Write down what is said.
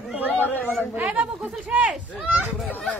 এই বাবু, গোসল শেষ?